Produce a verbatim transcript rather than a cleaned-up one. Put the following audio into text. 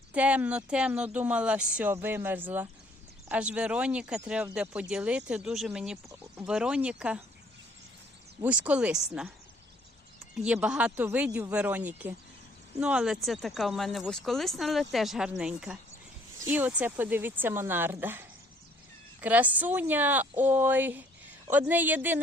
Темно, темно, думала, все, вимерзла. Аж Вероніка треба буде поділити. Дуже мені Вероніка вузьколисна. Є багато видів Вероніки. Ну, але це така у мене вузьколисна, але теж гарненька. І оце, подивіться, монарда. Красуня, ой, одне єдине.